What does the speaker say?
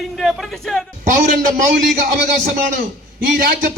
പൗരന്റെ മൗലിക അവകാശമാണ് ഈ രാജ്യത്തെ.